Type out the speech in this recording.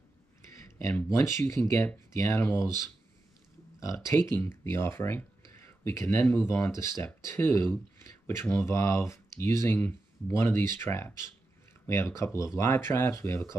And once you can get the animals taking the offering, we can then move on to step two, which will involve using one of these traps. We have a couple of live traps, we have a couple